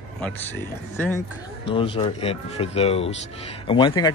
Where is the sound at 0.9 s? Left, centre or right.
Centre.